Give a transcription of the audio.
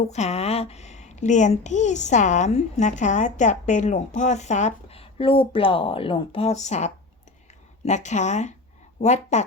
ลูกค้า เหรียญที่3นะคะจะเป็นหลวงพ่อทรัพย์รูปหล่อหลวงพ่อทรัพย์ นะคะ วัดปาก